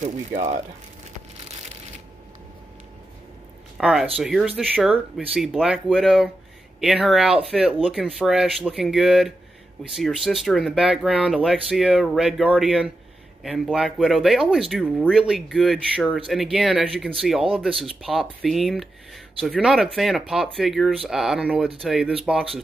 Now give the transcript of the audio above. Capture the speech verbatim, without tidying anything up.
That we got. Alright, so here's the shirt. We see Black Widow in her outfit, looking fresh, looking good. We see her sister in the background, Alexia, Red Guardian, and Black Widow. They always do really good shirts. And again, as you can see, all of this is pop themed. So if you're not a fan of pop figures, I don't know what to tell you. This box is